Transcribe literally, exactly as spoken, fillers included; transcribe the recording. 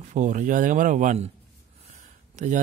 Four, ये आ जाएगा हमारा वन। तो ये।